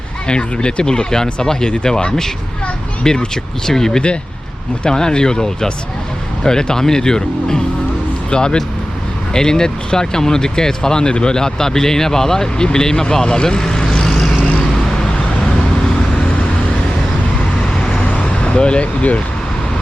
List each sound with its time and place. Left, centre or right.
0.3 s speech: left
16.2 s vehicle: left
18.0 s vehicle: left